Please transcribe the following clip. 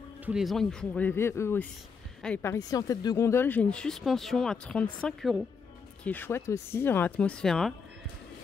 Tous les ans, ils nous font rêver eux aussi. Allez, par ici, en tête de gondole, j'ai une suspension à 35 € qui est chouette aussi, en Atmosphera.